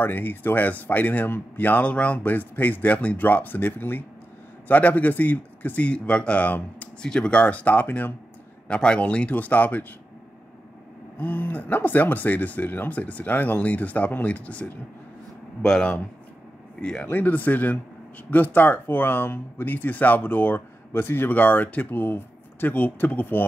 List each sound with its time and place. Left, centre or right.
0.0 s speech: left
8.6 s speech: centre
11.1 s speech: left
15.6 s speech: centre
16.8 s speech: centre